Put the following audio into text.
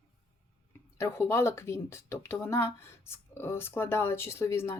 рахувала квінт, тобто вона складала числові значення.